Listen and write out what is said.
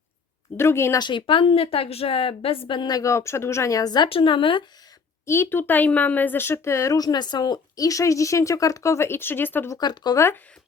drugiej naszej panny, także bez zbędnego przedłużania zaczynamy. I tutaj mamy zeszyty różne, są i 60-kartkowe, i 32-kartkowe.